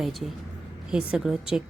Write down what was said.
पाहिजे, हे सगळं चेक.